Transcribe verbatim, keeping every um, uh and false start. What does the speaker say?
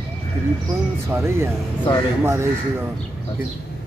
तकरीबन सारे ही हैं। सारे। हमारे इस।